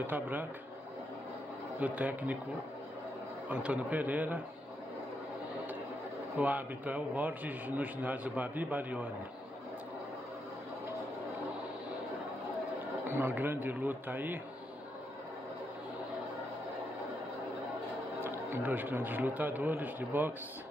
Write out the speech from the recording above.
Branca, do técnico Antônio Pereira. O árbitro é o Borges, no ginásio Babi Barioni. Uma grande luta aí. Dois grandes lutadores de boxe.